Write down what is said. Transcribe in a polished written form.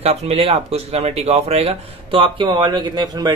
Option मिलेगा, आपको उसके सामने टिक ऑफ रहेगा। तो आपके मोबाइल में कितने परसेंट।